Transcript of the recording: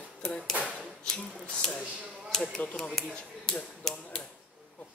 3, 4, 5, 6, 7, 8, 9, 10, Jack, Don, Re.